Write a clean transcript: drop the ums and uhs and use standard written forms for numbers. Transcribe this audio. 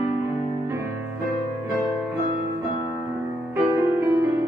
(no speech)